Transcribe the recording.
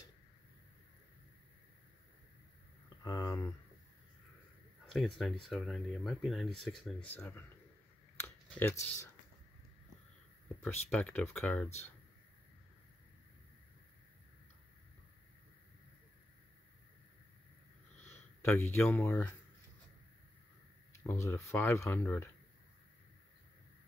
I think it's 97, 98. It might be 96, 97. It's the perspective cards. Dougie Gilmour. Those are the 500.